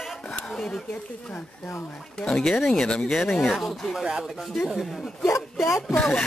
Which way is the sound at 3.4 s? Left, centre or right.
Centre.